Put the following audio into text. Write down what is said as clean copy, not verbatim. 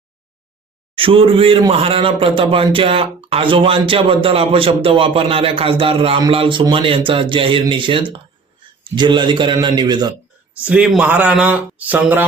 शूरवीर महाराणा प्रतापांच्या आजोबांच्या बद्दल अपशब्द वापरणाऱ्या खासदार रामलाल सुमन यांचा जाहीर निषेध, जिल्हाधिकाऱ्यांना निवेदन. श्री महाराणा संग्राम.